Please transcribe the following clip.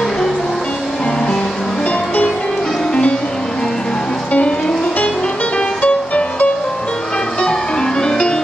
(no speech)